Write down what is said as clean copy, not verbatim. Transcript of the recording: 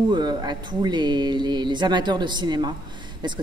À tous les amateurs de cinéma, parce que